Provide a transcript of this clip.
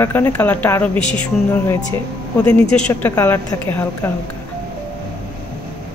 কারণে কালারটা আরও বেশি সুন্দর হয়েছে। ওদের নিজস্ব একটা কালার থাকে হালকা হালকা।